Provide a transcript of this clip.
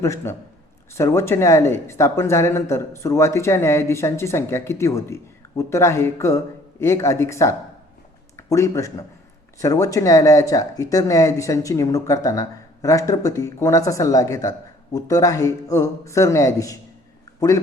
प्रश्न, सर्वोच्च न्यायालय स्थापन झाल्यानंतर सुरुवातीच्या न्यायाधीशांची संख्या किती होती? उत्तर आहे क, 1 + 7. पुढील प्रश्न, सर्वोच्च न्यायालयाच्या इतर न्यायाधीशांची नेमणूक करताना राष्ट्रपती कोणाचा सल्ला घेतात? उत्तर आहे अ, सरन्यायाधीश. पुढील.